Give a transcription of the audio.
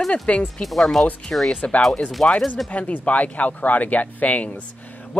One of the things people are most curious about is, why does Nepenthes bicalcarata get fangs?